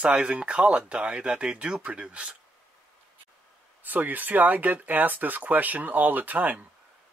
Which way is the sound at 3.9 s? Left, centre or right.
Right.